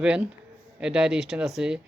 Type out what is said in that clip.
এই diary stand আছে।